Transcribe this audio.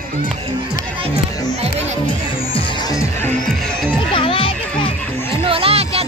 भाइ बहिनीहरू हेर्नु होला क्या।